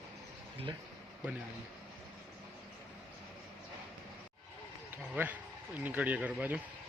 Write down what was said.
એટલે બને આવીએ. તો હવે નીકળીએ ઘર બાજુ.